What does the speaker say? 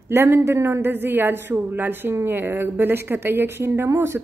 ለምንድን ነው እንደዚህ ያልሽው ላልሽኝ ብለሽ ከጠየቅሽኝ ደግሞ።